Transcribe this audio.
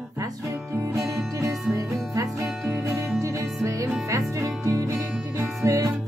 Faster, do do do do do, swim faster, do do do do do, swim faster, do do do do do, swim.